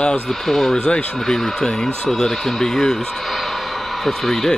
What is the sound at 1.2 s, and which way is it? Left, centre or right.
Speech, centre.